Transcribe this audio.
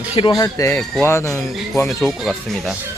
필요할 때 구하면 좋을 것 같습니다.